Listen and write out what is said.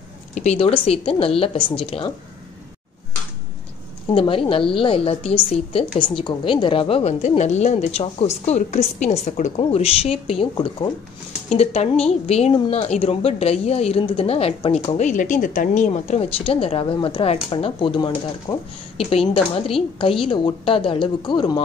இப்போ இதோடு சேர்த்து நல்லா பிசைஞ்சிக்கலாம். இந்த மாதிரி நல்லா எல்லாத்தையும் சேர்த்து பிசைஞ்சுக்கோங்க. இந்த ரவை வந்து நல்லா அந்த சாக்கோஸ்க்கு ஒரு கிறிஸ்பினஸை கொடுக்கும், ஒரு ஷேப்பையும் கொடுக்கும். இந்த தண்ணி வேணும்னா, இது ரொம்ப ட்ரையாக இருந்ததுன்னா ஆட் பண்ணிக்கோங்க. இல்லாட்டி இந்த தண்ணியை மாத்திரம் வச்சுட்டு அந்த ரவை மாத்திரம் ஆட் பண்ணால் போதுமானதாக இருக்கும். இப்போ இந்த மாதிரி கையில் ஒட்டாத அளவுக்கு ஒரு